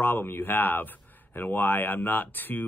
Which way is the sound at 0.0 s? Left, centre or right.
Left.